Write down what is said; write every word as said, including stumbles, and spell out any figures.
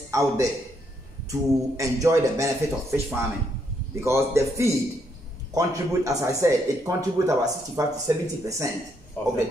Out there to enjoy the benefit of fish farming, because the feed contribute, as I said, it contributes about sixty-five to seventy percent of the.